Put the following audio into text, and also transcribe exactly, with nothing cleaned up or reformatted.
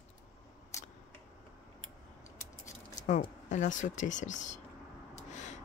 Oh, elle a sauté celle-ci.